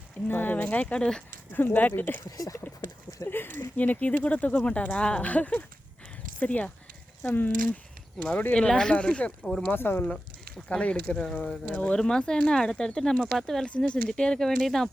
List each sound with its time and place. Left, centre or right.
0.3 s speech: left
1.5 s speech: left
3.2 s speech: left
3.8 s speech: left
8.5 s speech: centre
9.7 s speech: left
10.7 s speech: left
11.9 s speech: centre
13.0 s speech: centre
13.7 s speech: left